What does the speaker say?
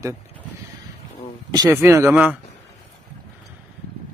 شايفين يا جماعة؟